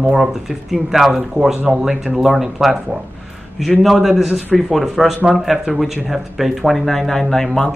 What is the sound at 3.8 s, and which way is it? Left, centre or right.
Speech, centre.